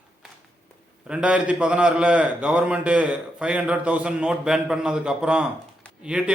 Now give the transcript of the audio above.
2016இல் government 500,000 note pan பண்ணதுக்கப்புறம் ATM.